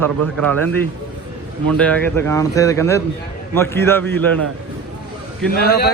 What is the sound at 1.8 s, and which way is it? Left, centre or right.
A man's voice, centre.